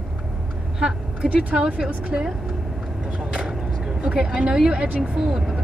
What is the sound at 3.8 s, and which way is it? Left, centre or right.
A woman's voice, right.